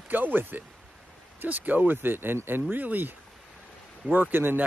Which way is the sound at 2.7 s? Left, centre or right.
Right.